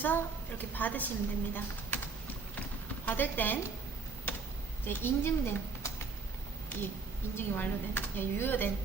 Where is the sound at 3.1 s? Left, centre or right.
Left.